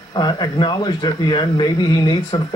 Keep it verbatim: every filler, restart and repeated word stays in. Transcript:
Uh, acknowledged at the end maybe he needs some.